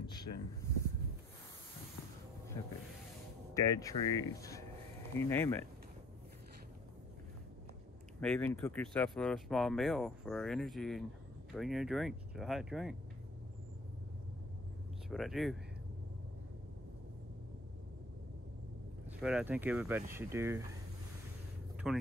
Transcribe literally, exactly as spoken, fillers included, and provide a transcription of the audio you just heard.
And look at dead trees, you name it. Maybe even cook yourself a little small meal for energy and bring your drinks, a hot drink. That's what I do. That's what I think everybody should do. twenty.